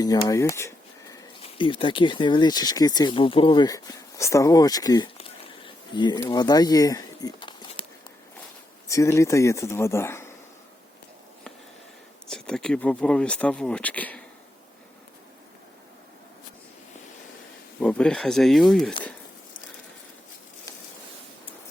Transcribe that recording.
Линяють. І в таких невеличких цих бобрових ставочки є, вода є. Ціле літо є тут вода. Це такі боброві ставочки. Бобри хазяюють.